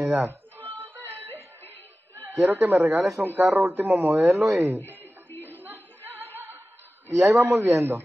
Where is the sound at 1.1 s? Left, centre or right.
Right.